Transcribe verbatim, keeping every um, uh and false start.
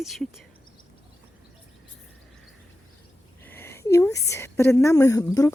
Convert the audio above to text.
І ось перед нами.